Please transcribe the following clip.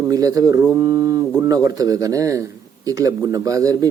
মিলাতে হবে, রুম গুণ্য করতে হবে এখানে, ইকলাব গুণ্য, বাজার বি।